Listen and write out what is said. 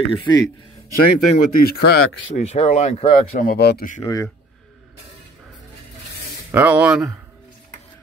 Your feet. Same thing with these cracks, these hairline cracks I'm about to show you. That one.